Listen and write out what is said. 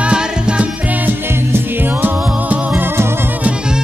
Cargan pretensión.